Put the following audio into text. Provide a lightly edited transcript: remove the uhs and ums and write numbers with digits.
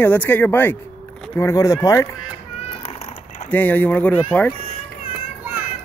Let's get your bike. You want to go to the park? Daniel, you want to go to the park?